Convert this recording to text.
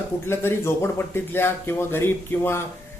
कुठल्या तरी झोपडपट्टीतल्या किंवा गरीब किंवा